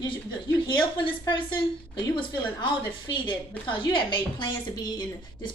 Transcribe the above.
You healed from this person, because you was feeling all defeated because you had made plans to be in this.